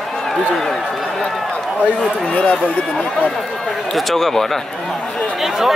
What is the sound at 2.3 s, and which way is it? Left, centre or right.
Speech, left.